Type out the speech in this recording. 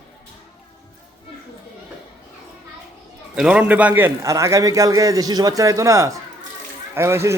নরম ভাঙ্গেন। আর আগামীকালকে যে শিশু বাচ্চারা তো না, আগামী শিশু।